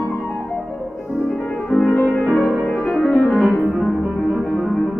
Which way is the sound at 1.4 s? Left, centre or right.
Centre.